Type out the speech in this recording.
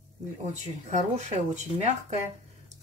Очень хорошая, очень мягкая.